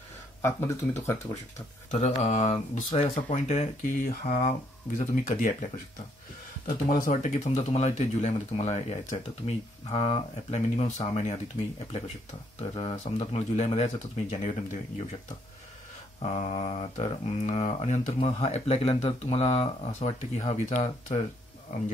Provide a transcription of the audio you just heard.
आतमध्ये तुम्ही तो खर्च करू शकता. तर दुसरा एक असा पॉईंट आहे की हा विजा तुम्ही कधी अप्लाय करू शकता. तर तुम्हाला असं वाटतं की समजा तुम्हाला इथे जुलैमध्ये तुम्हाला यायचं आहे, तर तुम्ही हा अप्लाय मिनिमम 6 महिने आधी तुम्ही अप्लाय करू शकता. तर समजा तुम्हाला जुलैमध्ये यायचं तर तुम्ही जानेवारीमध्ये येऊ शकता. तर आणि नंतर मग हा अप्लाय केल्यानंतर तुम्हाला असं वाटतं की हा विजाचं म्हणजे.